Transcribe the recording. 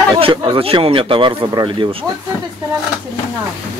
А зачем у меня товар забрали, девушка? Вот с этой стороны терминал.